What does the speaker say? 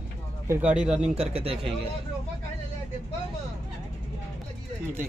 फिर गाड़ी रनिंग करके देखेंगे।